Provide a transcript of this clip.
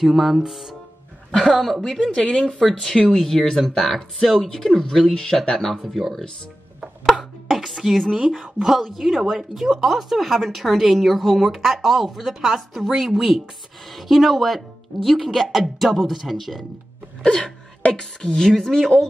2 months. We've been dating for 2 years, in fact, so you can really shut that mouth of yours. Excuse me? Well, you know what? You also haven't turned in your homework at all for the past 3 weeks. You know what? You can get a double detention. Excuse me, old